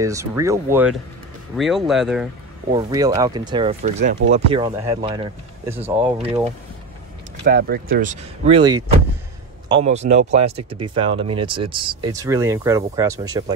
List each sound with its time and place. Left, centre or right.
0.0 s speech: centre
2.7 s speech: centre
7.4 s speech: right; by 13.6 s centre